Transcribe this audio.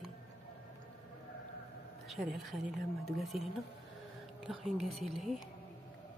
شارع الخليل، هما هادو جالسين هنا، الآخرين جالسين لهيه.